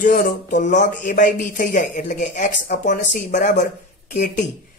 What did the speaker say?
જવા દો તો log A by બી થઈ જાય, એટલે કે x upon C બરાબર કે ટી.